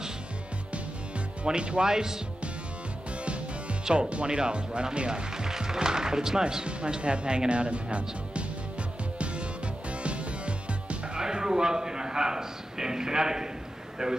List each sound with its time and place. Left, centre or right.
1.4 s speech: right
1.9 s speech: centre
4.1 s speech: right
5.5 s speech: centre
6.6 s speech: right
9.2 s music: right
11.1 s a man's voice: right